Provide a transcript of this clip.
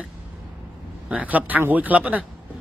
ក្លឹបថាំងហួយក្លឹបណា។